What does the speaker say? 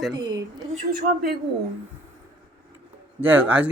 তেল। এটা সব বেগুন। যাই হোক, আজকে।